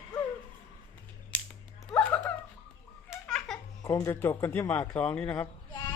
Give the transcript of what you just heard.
คงจะจบกันที่หมากซองนี้นะครับ